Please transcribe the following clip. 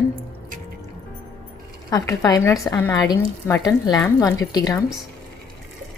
After 5 minutes, I am adding mutton lamb 150 grams.